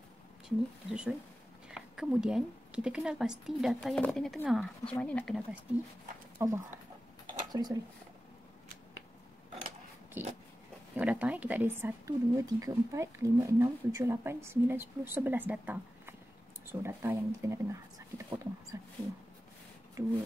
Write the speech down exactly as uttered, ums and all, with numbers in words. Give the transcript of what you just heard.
Macam ni, kita susun. Kemudian, kita kenal pasti data yang di tengah-tengah. Macam mana nak kenal pasti? Allah. Sorry, sorry. Okey. Tengok data eh. Kita ada satu, dua, tiga, empat, lima, enam, tujuh, lapan, sembilan, sepuluh, sebelas data. So, data yang di tengah-tengah. Kita potong. satu, dua,